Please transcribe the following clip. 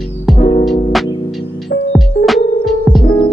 (no speech)